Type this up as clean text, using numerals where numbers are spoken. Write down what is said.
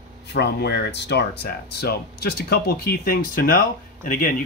from where it starts at. So just a couple key things to know. And again, you